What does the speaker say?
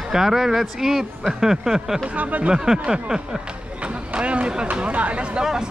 Karen, let's eat! Sa Sabado po, ano? Ayaw ni Pastor? Alas daw.